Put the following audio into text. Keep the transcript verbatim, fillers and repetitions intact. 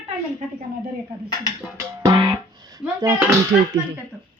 टायमाला खाते का नाही दर एकादशी? झाकून ठेवते हे.